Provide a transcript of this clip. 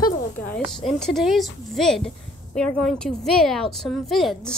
Hello guys, in today's vid, we are going to vid out some vids.